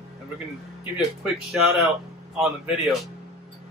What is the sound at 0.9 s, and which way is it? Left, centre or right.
Speech, centre.